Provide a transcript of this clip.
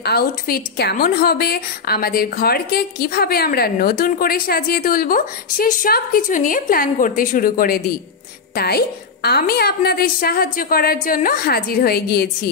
Outfit কেমন হবে, আমাদের ঘরকে কিভাবে আমরা নতুন করে সাজিয়ে তুলব, সে সব কিছু নিয়ে প্ল্যান করতে শুরু করে দিই। তাই আমি আপনাদের সাহায্য করার জন্য হাজির হয়ে গিয়েছি।